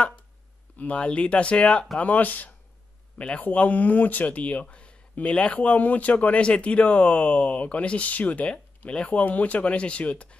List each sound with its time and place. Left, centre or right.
0.7 s speech: left
3.2 s speech: left